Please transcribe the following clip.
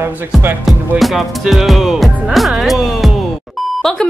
I was expecting to wake up to. It's not. Whoa. Welcome.